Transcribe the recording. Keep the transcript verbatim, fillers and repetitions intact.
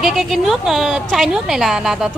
Cái cái cái nước chai nước này là là, là.